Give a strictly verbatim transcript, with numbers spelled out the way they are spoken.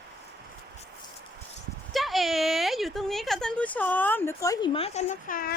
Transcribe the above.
จ้าเอ๋อยู่ตรงนี้ค่ะท่านผู้ชม เดี๋ยวโกยหิมะกันนะคะ